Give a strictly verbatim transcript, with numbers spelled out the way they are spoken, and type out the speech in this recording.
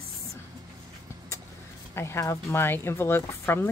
I have my envelope from the